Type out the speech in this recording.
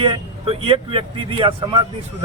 તો એક વ્યક્તિથી આ સમાજની સુધાર.